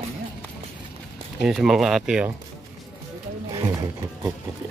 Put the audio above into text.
Yun si mga ate, oh.